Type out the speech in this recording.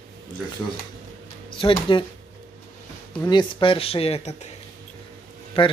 Вже все. Сьогодні вніс перший этот.